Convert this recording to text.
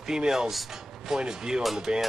Female's point of view on the band.